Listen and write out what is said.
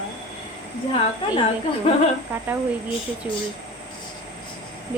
ঝাঁকা। এই দেখুন, কাটা হয়ে গিয়েছে চুল।